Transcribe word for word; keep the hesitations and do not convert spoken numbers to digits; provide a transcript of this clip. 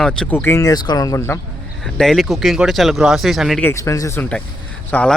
వచ్చి cooking చేసుకోవాలనుకుంటాం. Daily cooking కూడా చాలా గ్రాసరీస్ అన్నిటికీ ఎక్స్పెన్సెస్ ఉంటాయి. సో అలా.